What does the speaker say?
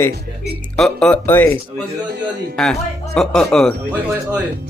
Oh, oh, oi. Ah. Oh, oh, oh. Oi, oi, oi.